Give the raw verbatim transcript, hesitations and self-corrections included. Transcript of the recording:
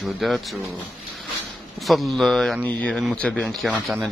المجهودات وفضل يعني المتابعين الكرام تاعنا.